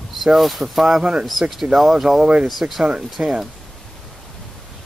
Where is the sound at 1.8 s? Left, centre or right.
Centre.